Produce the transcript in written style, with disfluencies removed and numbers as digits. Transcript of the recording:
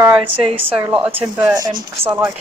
Variety, so a lot of Tim Burton because I like